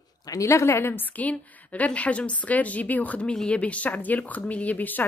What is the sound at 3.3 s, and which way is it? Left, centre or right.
Speech, left.